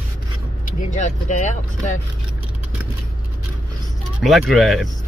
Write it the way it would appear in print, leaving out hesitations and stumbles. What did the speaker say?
Have you enjoyed the day out today? My legs are hurting.